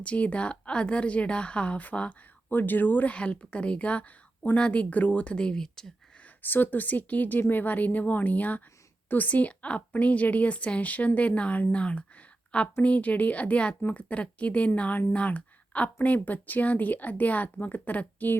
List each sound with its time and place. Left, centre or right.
0.0 s a woman's voice: centre
6.4 s a woman's voice: left